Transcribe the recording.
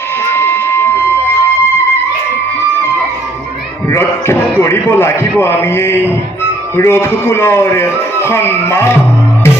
ৰক্ষা কৰিব লাগিব আমি এই ৰঘুকুলৰ সন্মান।